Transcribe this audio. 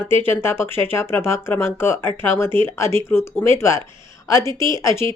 भारतीय जनता पक्षाच्या प्रभाग क्रमांक 18मधील अधिकृत उमेदवार अदिती अजित.